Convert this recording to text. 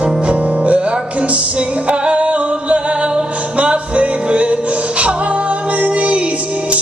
I can sing out loud my favorite harmonies.